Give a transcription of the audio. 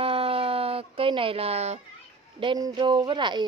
Cây này là dendro với lại.